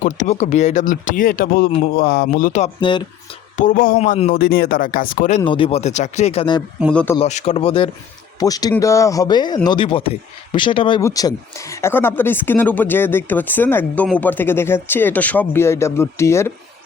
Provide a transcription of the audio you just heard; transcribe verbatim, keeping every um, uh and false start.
কর্তৃপক্ষ বিআইডব্লিউটিএ। এটা মূলত আপনার প্রবাহমান নদী নিয়ে তারা কাজ করে, নদীপথে চাকরি। এখানে মূলত লস্কর বোর্ডের পোস্টিং দেওয়া হবে নদীপথে। বিষয়টা ভাই বুঝছেন? এখন আপনার স্ক্রিনের উপর যে দেখতে পাচ্ছেন, একদম উপর থেকে দেখাচ্ছি, এটা সব বিআইডব্লিউটিএ এর।